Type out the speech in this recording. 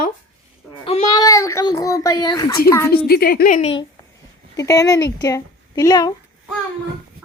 আমার এখন গোপাল। দিতে এনে নি, দিতে এনে নিকটা দিলাও।